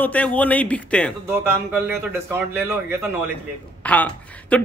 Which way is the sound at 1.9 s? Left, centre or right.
Centre.